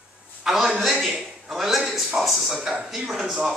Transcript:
And I leg it, and I leg it as fast as I can. He runs after.